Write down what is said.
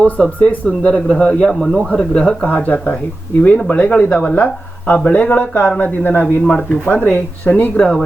सबसे सुंदर ग्रह या मनोहर ग्रह कहा जाता है. ಇವೇನು ಬಳೆಗಳಿದಾವಲ್ಲ, ಆ ಬಳೆಗಳ ಕಾರಣದಿಂದ ನಾವೇನ್ ಮಾಡ್ತೀವಪ್ಪ ಅಂದ್ರೆ ಶನಿ ಗ್ರಹವನ್ನು.